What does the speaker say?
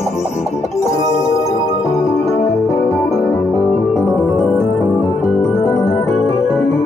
(no speech)